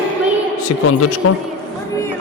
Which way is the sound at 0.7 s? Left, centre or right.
Left.